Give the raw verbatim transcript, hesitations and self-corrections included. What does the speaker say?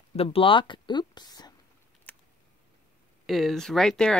The block, oops, is right there.